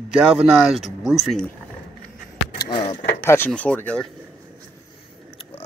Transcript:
Galvanized roofing, patching the floor together.